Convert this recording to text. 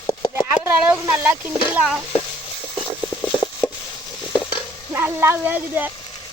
வேகிற அளவுக்கு நல்லா கிண்டிக்கலாம். நல்லா வேகுது.